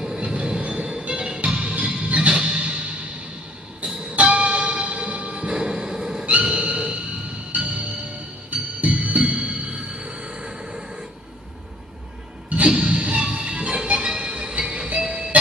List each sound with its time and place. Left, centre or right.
0.0 s music: right
1.6 s music: right
4.2 s music: right
5.6 s vehicle: centre
6.4 s dog: right
7.5 s music: right
12.6 s music: right